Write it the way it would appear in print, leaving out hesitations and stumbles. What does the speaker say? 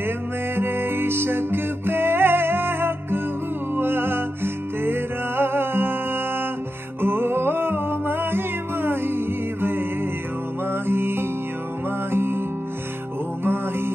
मेरे इश्क पे हक हुआ तेरा, ओ माही माही वे, ओ माही ओ माही ओ माही।